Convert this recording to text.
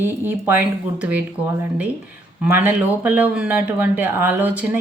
ఈ పాయింట్ గుర్తుపెట్టుకోవాలండి. మన లోపల ఉన్నటువంటి ఆలోచన.